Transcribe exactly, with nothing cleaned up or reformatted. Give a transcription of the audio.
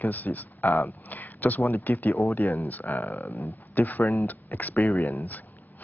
Because it's um, just want to give the audience um, different experience.